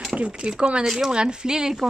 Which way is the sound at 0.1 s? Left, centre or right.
Right.